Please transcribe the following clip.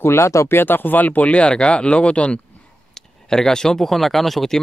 Κουλά, τα οποία τα έχω βάλει πολύ αργά λόγω των εργασιών που έχω να κάνω στο κτήμα.